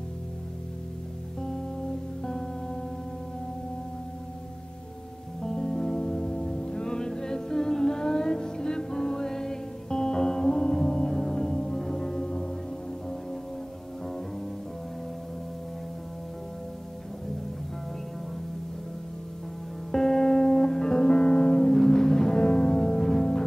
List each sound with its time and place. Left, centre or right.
1.4 s music: centre
5.4 s music: centre
19.9 s music: centre